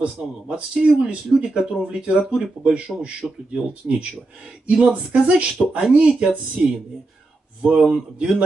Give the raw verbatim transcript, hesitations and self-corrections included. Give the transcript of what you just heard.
В основном отсеивались люди, которым в литературе по большому счету делать нечего. И надо сказать, что они, эти отсеянные, в